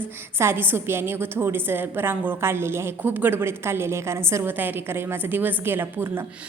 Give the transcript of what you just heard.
साधी सोपी आणि थोडीसं रांगोळ काढलेली आहे. खूप गडबडीत काढलेली आहे, कारण सर्व तयारी करायची, माझा दिवस गेला पूर्ण.